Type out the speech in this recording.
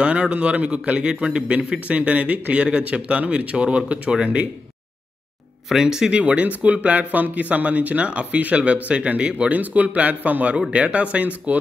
Join అవడం ద్వారా మీకు కలిగేటువంటి బెనిఫిట్స్ ఏంటనేది క్లియర్గా చెప్తాను, మీరు చివరి వరకు చూడండి. ఫ్రెండ్స్, ఇది ఒడిన్ స్కూల్ ప్లాట్ఫామ్కి సంబంధించిన అఫీషియల్ వెబ్సైట్ అండి. ఒడిన్ స్కూల్ ప్లాట్ఫామ్ వారు డేటా సైన్స్